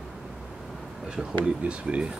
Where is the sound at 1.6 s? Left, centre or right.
Right.